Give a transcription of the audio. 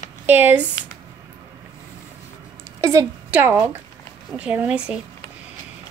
Is a dog. Okay, let me see.